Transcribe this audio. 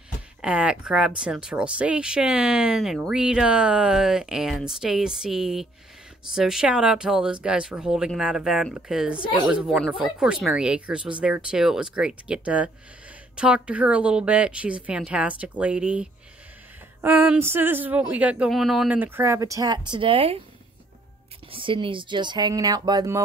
at Crab Central Station, and Rita, and Stacy. So shout out to all those guys for holding that event because it was wonderful. Of course, Mary Akers was there too. It was great to get to talk to her a little bit. She's a fantastic lady. So this is what we got going on in the Crabitat today. Sydney's just hanging out by the